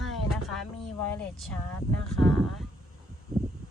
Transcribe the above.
ให้นะคะ มี wireless charge นะคะ